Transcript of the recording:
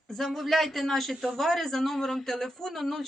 Замовляйте наші товари за номером телефону.